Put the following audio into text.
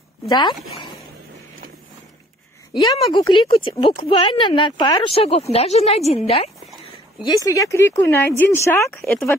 Да? Я могу кликать буквально на пару шагов, даже на один, да? Если я кликаю на один шаг, это вот.